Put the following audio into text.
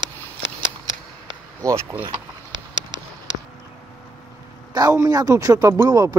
Ложку на. Да у меня тут что-то было.